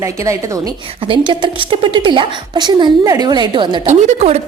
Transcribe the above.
ഉണ്ടാക്കിയതായിട്ട് തോന്നി. അതെനിക്ക് അത്രയ്ക്ക് ഇഷ്ടപ്പെട്ടിട്ടില്ല, പക്ഷെ നല്ല അടിപൊളിയായിട്ട് വന്നിട്ടോ. ഇനി ഇത് കൊടുത്ത്.